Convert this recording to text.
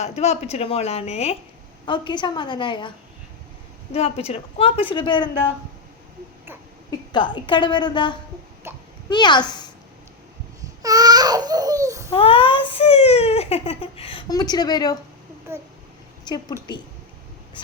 ഇത് വാപ്പിച്ചിയുടെ മോളാണേ. ഓക്കെ, സമാധാനായ. ഇത് വാപ്പിച്ചിയുടെ പേരെന്താ? ഇക്ക. ഇക്കയുടെ പേരെന്താ? നിയാസ്. ആസ്. ഉമ്മച്ചിയുടെ പേരോ? ചെപ്പുട്ടി.